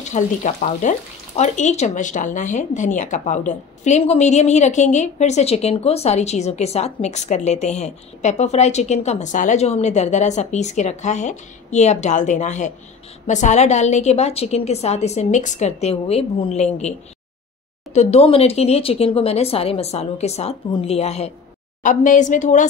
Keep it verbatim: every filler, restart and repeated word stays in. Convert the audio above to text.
हल्दी का पाउडर और एक चम्मच डालना है धनिया का पाउडर। फ्लेम को मीडियम ही रखेंगे। फिर से चिकन को सारी चीज़ों के साथ मिक्स कर लेते हैं। Pepper fry chicken का मसाला जो हमने दरदरा सा पीस के रखा है ये अब डाल देना है। मसाला डालने के बाद चिकन के साथ इसे मिक्स करते हुए भून लेंगे। तो दो मिनट के लिए चिकन को मैंने सारे मसालों के साथ भून लिया है। अब मैं इसमें थोड़ा